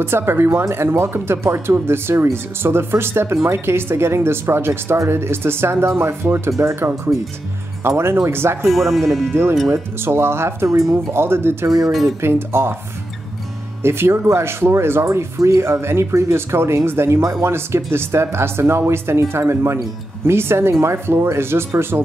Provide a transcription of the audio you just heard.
What's up everyone, and welcome to part 2 of the series. So the first step in my case to getting this project started is to sand down my floor to bare concrete. I want to know exactly what I'm going to be dealing with, so I'll have to remove all the deteriorated paint off. If your garage floor is already free of any previous coatings, then you might want to skip this step as to not waste any time and money. Me sanding my floor is just personal